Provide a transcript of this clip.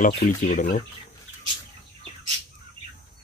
நல்லா குலுக்கி விடணும்.